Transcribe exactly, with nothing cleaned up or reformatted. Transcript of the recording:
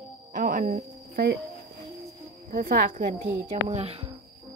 เอาอันไฟ ไฟฟ้าเคลื่อนที่เจ้าเมื่อ